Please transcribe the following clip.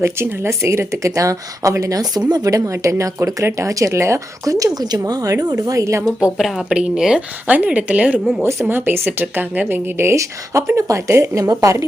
வச்சு நல்லா செய்யறதுக்கு தான். அவளை நான் சும்மா விட மாட்டேன். நான் கொடுக்குற டார்ச்சர்ல கொஞ்சம் கொஞ்சமா அணு அணுவா இல்லாம போறா அப்படின்னு அந்த இடத்துல ரொம்ப மோசமா பேசிட்டு இருக்காங்க வெங்கடேஷ். அப்படின்னு பார்த்து நம்ம பரணி.